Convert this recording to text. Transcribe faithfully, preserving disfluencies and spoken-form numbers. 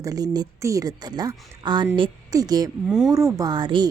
ನೆತ್ತಿ ಇರುತ್ತಲ್ಲ, ಆ ನೆತ್ತಿಗೆ ಮೂರು ಬಾರಿ.